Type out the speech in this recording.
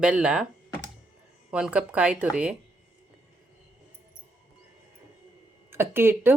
ಬೆಲ್ಲ, 1 ಕಪ್ ಕಾಯಿ ತುರಿ, ಅಕ್ಕಿ ಹಿಟ್ಟು.